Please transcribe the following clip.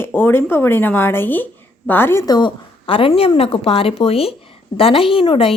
ఓడింపబడిన వాడయి భార్యతో అరణ్యమునకు పారిపోయి ధనహీనుడై.